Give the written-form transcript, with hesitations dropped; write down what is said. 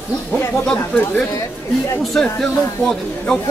Vamos cobrar do prefeito e com certeza não pode. É o